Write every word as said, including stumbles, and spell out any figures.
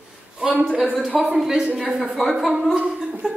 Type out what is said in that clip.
Und äh, sind hoffentlich in der Vervollkommnung.